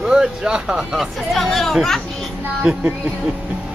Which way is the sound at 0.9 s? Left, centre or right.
Centre.